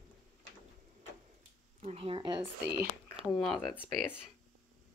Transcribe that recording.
And here is the closet space.